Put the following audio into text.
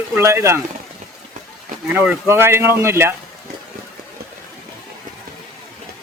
ഉള്ള ഇതാണ്. അങ്ങനെ ഒഴുക്കോ കാര്യങ്ങളൊന്നുമില്ല.